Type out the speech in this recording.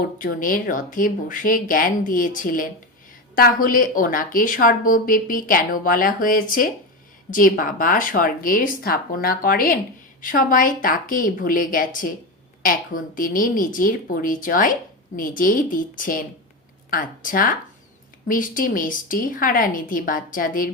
অর্জুনের রথে বসে জ্ঞান দিয়েছিলেন। তাহলে ওনাকে সর্বব্যাপী কেন বলা হয়েছে? যে বাবা স্বর্গের স্থাপনা করেন, সবাই তাকেই ভুলে গেছে। এখন তিনি নিজের পরিচয় নিজেই দিচ্ছেন। আচ্ছা, মিষ্টি মিষ্টি হারানিধি বাচ্চাদের।